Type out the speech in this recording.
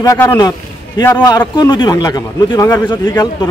কিবা কাৰণত সি আৰু আকৌ নদী ভাংলাক। আমাৰ নদী ভাঙাৰ পিছত সি গ'ল।